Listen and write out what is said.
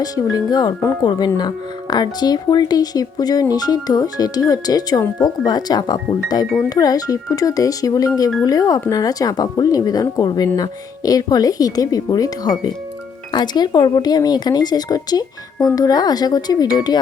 শিবলিঙ্গে অর্পণ করবেন না। আর যে ফুলটি শিব পুজোয় নিষিদ্ধ সেটি হচ্ছে চম্পক বা চাঁপা ফুল। তাই বন্ধুরা, শিব পুজোতে শিবলিঙ্গে ভুলেও আপনারা চাঁপা ফুল নিবেদন করবেন না, এর ফলে হিতে বিপরীত হবে। আজকের পর্বটি আমি এখানেই শেষ করছি। বন্ধুরা, আশা করছি ভিডিওটি